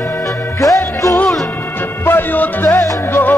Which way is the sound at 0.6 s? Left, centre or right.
Left.